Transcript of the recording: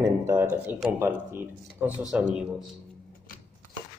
Comentar y compartir con sus amigos.